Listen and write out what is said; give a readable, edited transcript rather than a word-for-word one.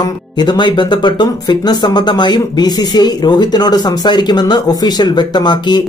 ഇതുമായി ബന്ധപ്പെട്ടും fitness സംബന്ധമായും BCCI രോഹിത്തിനോട് സംസാരിക്കുമെന്ന് official വ്യക്തമാക്കി.